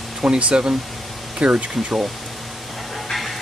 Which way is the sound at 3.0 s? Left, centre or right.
Centre.